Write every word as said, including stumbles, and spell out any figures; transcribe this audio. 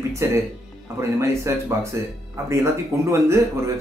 Picture, அப்புறம் இந்த மாதிரி சர்ச் பாக்ஸு, அப்படி எல்லாத்தையும் கொண்டு வந்து ஒரு.